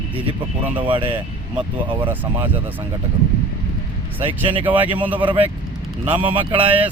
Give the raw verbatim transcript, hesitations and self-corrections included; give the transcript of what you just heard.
ದಿಲೀಪ ಕುರಂದವಾಡೆ ಮತ್ತು ಅವರ ಸಮಾಜದ ಸಂಘಟಕರು. ಶೈಕ್ಷಣಿಕವಾಗಿ ಮುಂದೆ ಬರಬೇಕು ನಮ್ಮ ಮಕ್ಕಳ.